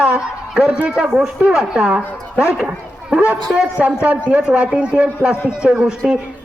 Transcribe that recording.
गरजेच्या गोष्टी वाटा, नाही का? उगाच तेच चमचा, तेच वाटीन, तेच प्लास्टिकच्या गोष्टी.